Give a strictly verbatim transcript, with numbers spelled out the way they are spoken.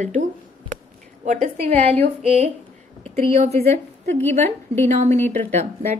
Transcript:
To what is the value of A three of z? The given denominator term, that.